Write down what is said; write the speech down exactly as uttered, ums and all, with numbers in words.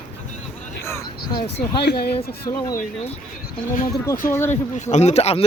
হ্যাঁ, so hi guys, আসসালামু আলাইকুম। আমরা আমাদের কক্সবাজার এসে পৌঁছলাম। আপনি আপনি।